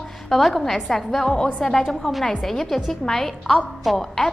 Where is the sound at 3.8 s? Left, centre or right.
Centre.